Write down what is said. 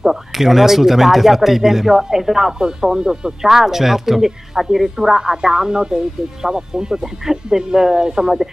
Che non è assolutamente fattibile. Per esempio, esatto, il fondo sociale, certo. No? Quindi addirittura a danno diciamo appunto, insomma,